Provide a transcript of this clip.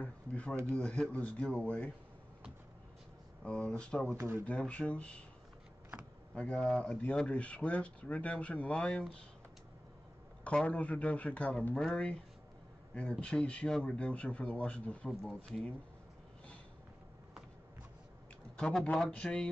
Before I do the hitless giveaway, let's start with the redemptions. I got a DeAndre Swift redemption, Lions, Cardinals redemption, Kyler Murray, and a Chase Young redemption for the Washington football team. A couple blockchain.